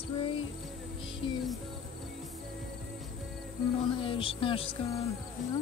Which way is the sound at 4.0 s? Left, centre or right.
Centre.